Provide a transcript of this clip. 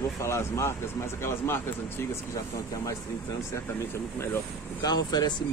Vou falar as marcas, mas aquelas marcas antigas que já estão aqui há mais de 30 anos, certamente é muito melhor. O carro oferece